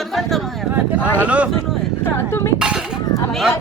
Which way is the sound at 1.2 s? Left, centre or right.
Centre.